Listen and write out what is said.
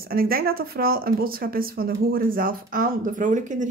En ik denk dat dat vooral een boodschap is van de hogere zelf aan de vrouwelijke energie.